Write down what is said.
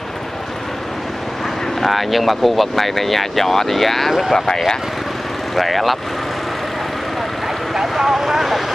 Nhưng mà khu vực này này nhà trọ thì giá rất là rẻ, rẻ lắm.